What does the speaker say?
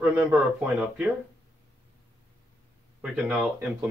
Remember our point up here. We can now implement